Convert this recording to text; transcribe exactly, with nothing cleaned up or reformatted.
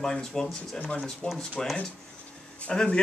Minus one, so it's n minus one squared. And then the